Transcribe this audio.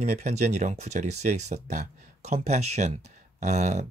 편지엔 이런 구절이 쓰여 있었다. Compassion,